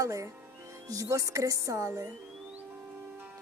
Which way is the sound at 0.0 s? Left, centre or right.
Right.